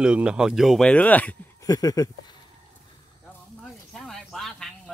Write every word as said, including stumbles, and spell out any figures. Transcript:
Lương nó vô mẹ đứa rồi. Sáng nay ba thằng.